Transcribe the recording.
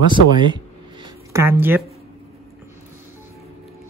ว่าสวย การเย็บ